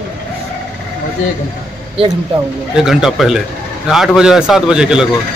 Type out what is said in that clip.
एक घंटा हो गया। एक घंटा पहले, 8 बजे 7 बजे के लगभग।